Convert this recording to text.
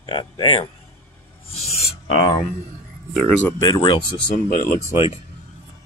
God damn. There is a bed rail system, but it looks like